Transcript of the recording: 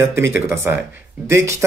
やってみてください。できた。